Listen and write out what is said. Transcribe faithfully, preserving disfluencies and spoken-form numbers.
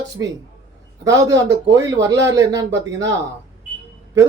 லட்சுமி. அதாவது அந்த கோயில் வரலாறுல என்னன்னு பார்த்தீங்கன்னா,